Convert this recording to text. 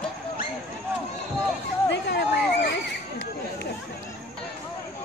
They got it by his leg.